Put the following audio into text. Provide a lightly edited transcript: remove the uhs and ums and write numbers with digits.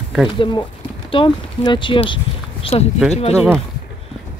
Kaj? Idemo to, znači još što se tiče Petrova. Vađenja.